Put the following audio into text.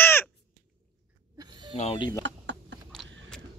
No, leave that.